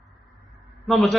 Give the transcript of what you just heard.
那么在。